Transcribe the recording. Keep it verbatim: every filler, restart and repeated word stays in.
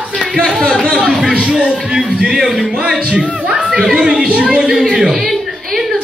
Как-то однажды пришел к ним в деревню мальчик, который ничего не умел. In, in.